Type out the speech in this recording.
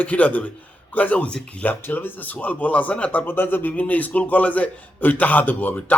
খিটা দেবে? কয় যে ওই যে ক্লাব টিলাবে যে সোয়াল বল আছে না, তারপর যে বিভিন্ন স্কুল কলেজে ওই টাকা দেবো আমি।